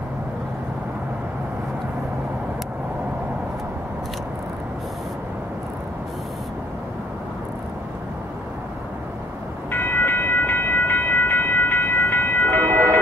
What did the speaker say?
(no speech)